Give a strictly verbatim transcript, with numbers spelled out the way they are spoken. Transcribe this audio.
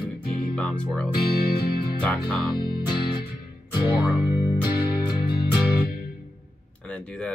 E bombs world dot com forum, and then do that.